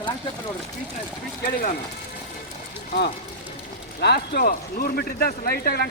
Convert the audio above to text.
Long step ನೋಡ್ರಿ, speed speed ಕೇಳಿಲ್ಲ ನಾನು. ಹಾಂ, ಲಾಸ್ಟು 100 ಮೀಟ್ರ್ ಇದ್ದ ಲೈಟಾಗಿ ಲಾಂಗ್.